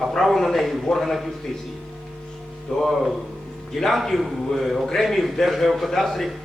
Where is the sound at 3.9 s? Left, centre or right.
Centre.